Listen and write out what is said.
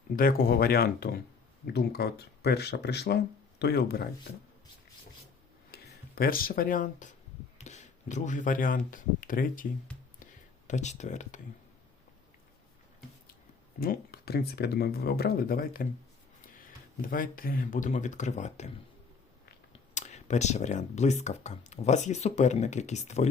До якого варіанту думка от перша прийшла, то і обирайте. Перший варіант, другий варіант, третій та четвертий. Ну, в принципі, я думаю, ви обрали. Давайте будемо відкривати. Перший варіант — блискавка. У вас є суперник, який створює.